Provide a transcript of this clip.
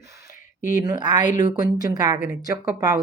ఈ ఆయిల్ కొంచెం కాగనిచ్చి ఒక్క పావు.